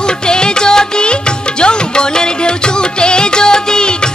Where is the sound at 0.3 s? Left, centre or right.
Left.